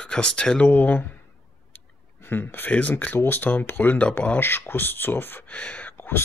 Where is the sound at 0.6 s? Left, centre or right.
Left.